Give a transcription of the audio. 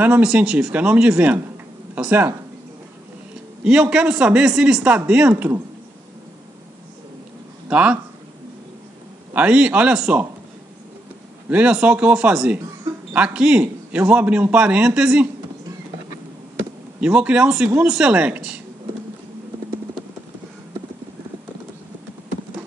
É nome científico, é nome de venda, tá certo? E eu quero saber se ele está dentro, tá? Aí, olha só. Veja só o que eu vou fazer. Aqui eu vou abrir um parêntese e vou criar um segundo select.